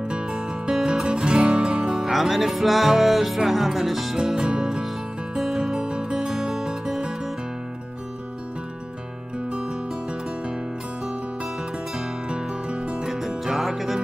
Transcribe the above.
How many flowers for how many souls? In the dark of the